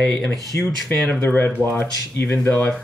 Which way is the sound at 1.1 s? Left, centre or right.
Left.